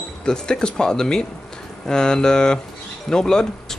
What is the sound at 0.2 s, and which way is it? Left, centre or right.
A man's voice, centre.